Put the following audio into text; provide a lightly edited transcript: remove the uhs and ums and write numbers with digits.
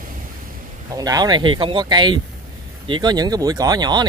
Hòn đảo này thì không có cây, chỉ có những cái bụi cỏ nhỏ này.